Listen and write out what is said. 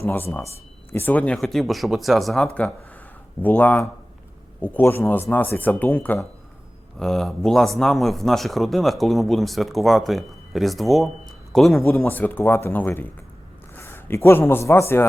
З нас. І сьогодні я хотів би, щоб оця згадка була у кожного з нас, і ця думка була з нами в наших родинах, коли ми будемо святкувати Різдво, коли ми будемо святкувати Новий рік. І кожному з вас я